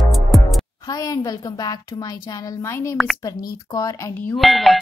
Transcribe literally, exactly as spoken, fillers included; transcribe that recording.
Hi and welcome back to my channel. My name is Parneet Kaur and you are watching.